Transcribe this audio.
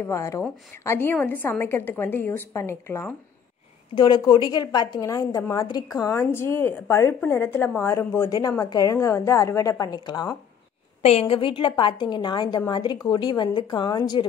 வரும். அதையும் வந்து சமைக்கிறதுக்கு வந்து யூஸ் பண்ணிக்கலாம். இதோட கொடிகள் பார்த்திங்கன்னா இந்த மாதிரி காஞ்சி பழுப்பு நிறத்தில் மாறும்போது நம்ம கிழங்கை வந்து அறுவடை பண்ணிக்கலாம். இப்போ எங்கள் வீட்டில் பார்த்தீங்கன்னா இந்த மாதிரி கொடி வந்து காஞ்சி.